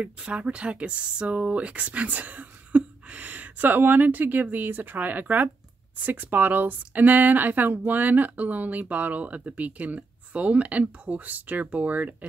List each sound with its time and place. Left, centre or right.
0.0 s speech: right